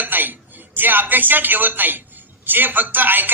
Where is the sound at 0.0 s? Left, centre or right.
Right.